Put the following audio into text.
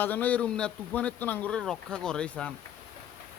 যেন এরম না তুফানের তো নাঙ্গরে রক্ষা করে সান।